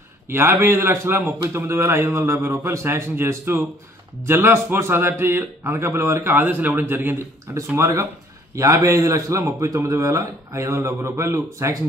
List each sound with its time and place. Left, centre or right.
0.3 s a man's voice: right